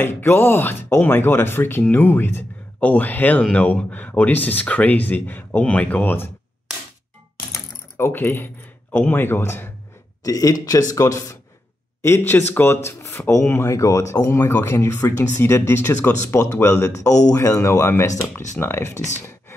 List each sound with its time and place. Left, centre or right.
0.0 s speech: left
8.1 s speech: left
10.2 s speech: left
12.0 s speech: left
13.7 s speech: left